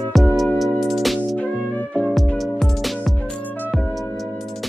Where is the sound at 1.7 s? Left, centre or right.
Left.